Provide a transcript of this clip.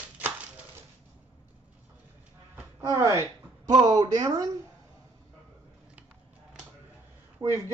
All right, Poe Dameron. We've